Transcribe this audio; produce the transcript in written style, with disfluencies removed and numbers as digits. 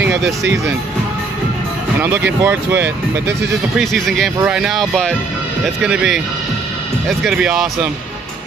Of this season, and I'm looking forward to it. But this is just a preseason game for right now, but it's gonna be awesome.